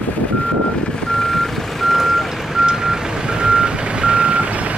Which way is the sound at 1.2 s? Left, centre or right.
Centre.